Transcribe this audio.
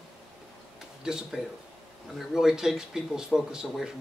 Dissipative. I mean, it really takes people's focus away from